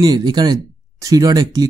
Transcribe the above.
এখানে 3 ডটে ক্লিক।